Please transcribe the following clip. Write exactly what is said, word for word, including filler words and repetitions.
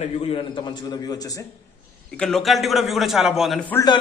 View కూడా చూడండి ఎంత మంచిగా ఉందో వ్యూ వచ్చేసి. ఇక్కడ లొకాలిటీ కూడా వ్యూ కూడా చాలా బాగుందండి. ఫుల్.